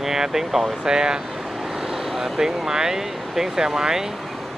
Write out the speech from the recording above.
Nghe tiếng còi xe, tiếng máy, tiếng xe máy.